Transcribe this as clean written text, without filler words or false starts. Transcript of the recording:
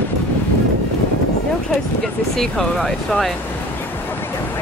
See how close we get to the seagull without it flying.